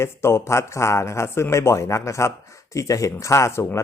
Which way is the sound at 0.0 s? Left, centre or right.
Left.